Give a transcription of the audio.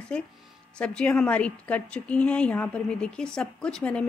से सब्जियां हमारी कट चुकी हैं। यहाँ पर भी देखिए सब कुछ मैंने।